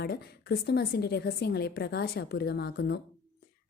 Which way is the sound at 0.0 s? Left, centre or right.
Left.